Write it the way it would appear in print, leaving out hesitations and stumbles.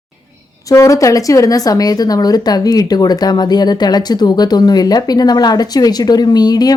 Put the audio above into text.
ചോറ് തിളച്ച് വരുന്ന സമയത്ത് നമ്മളൊരു തവി ഇട്ട് കൊടുത്താൽ മതി. അത് തിളച്ച് തൂക്കത്തൊന്നുമില്ല. പിന്നെ നമ്മൾ അടച്ചു വെച്ചിട്ട് ഒരു മീഡിയം